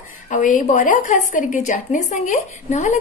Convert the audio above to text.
ଆଉ ଏଇ ବରା ଖାସ କରିକି ଚଟନି ସାଙ୍ଗେ ନହେଲେ।